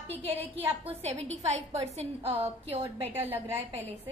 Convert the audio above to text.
आप ये कह रहे हैं कि आपको 75% क्योर बेटर लग रहा है पहले से।